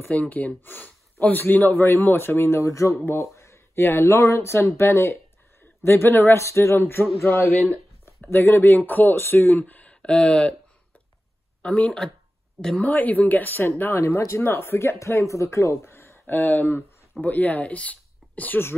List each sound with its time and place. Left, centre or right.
0.1 s speech: left
2.7 s speech: left
3.1 s speech: left
6.3 s speech: left
10.0 s speech: centre
11.6 s speech: centre
12.8 s speech: left
14.0 s speech: left
16.3 s speech: left